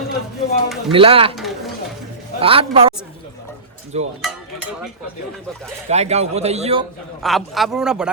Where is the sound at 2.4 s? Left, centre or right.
Centre.